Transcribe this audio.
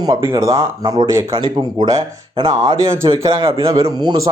அப்படிங்கிறது தான் நம்மளுடைய கணிப்பும் கூட. ஏன்னா ஆடியன்ஸ் வைக்கிறாங்க அப்படின்னா வெறும் 3 சாங்.